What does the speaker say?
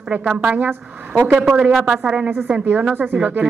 Precampañas o qué podría pasar en ese sentido? No sé si lo tienen.